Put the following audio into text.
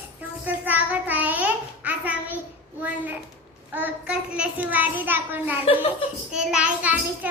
तुमचं स्वागत आहे. आज आम्ही मन कसल्याची वारी दाखवून आले ते लाईक आणि.